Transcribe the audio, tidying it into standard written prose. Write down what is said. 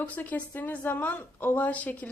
Yoksa kestiğiniz zaman oval şekilde.